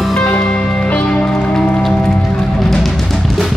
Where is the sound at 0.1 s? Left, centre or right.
Centre.